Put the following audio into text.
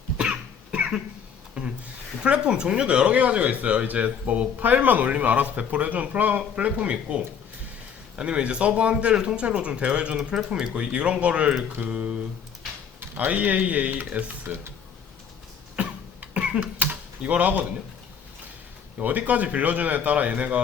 플랫폼 종류도 여러 개 가지가 있어요. 이제 뭐 파일만 올리면 알아서 배포를 해주는 플랫폼이 있고, 아니면 이제 서버 한 대를 통째로 좀 대여해주는 플랫폼이 있고, 이런 거를 그 IaaS 이걸 하거든요. 어디까지 빌려주냐에 따라 얘네가.